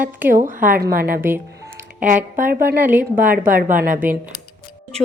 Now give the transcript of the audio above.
স্বাদকেও হার মানাবে। একবার বানালে বারবার বানাবেন।